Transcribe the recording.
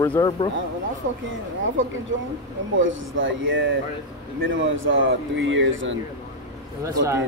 Reserve, bro? When I fucking joined, them boys was like, yeah, minimum is 3 years and That's fucking.